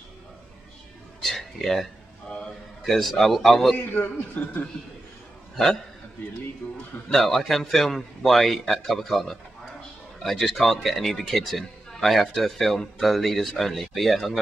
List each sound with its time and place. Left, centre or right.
1.2 s a sound: centre
2.8 s speech: centre
3.7 s a man's voice: left
4.4 s a man's voice: left
6.6 s a man's voice: left
7.1 s speech: centre